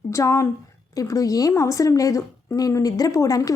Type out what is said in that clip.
John, ఇప్పుడు ఏం అవసరం లేదు, నేను నిద్రపోవడానికి.